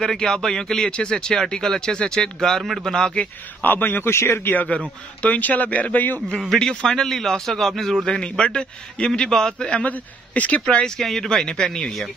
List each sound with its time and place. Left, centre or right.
0.0 s speech: centre
3.6 s a man's voice: left
4.1 s speech: left
4.5 s a man's voice: left
6.6 s speech: centre
8.1 s speech: centre
9.8 s a man's voice: left
10.6 s speech: centre
11.0 s speech: centre